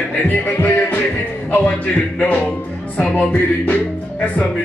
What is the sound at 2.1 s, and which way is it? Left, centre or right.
Speech, left.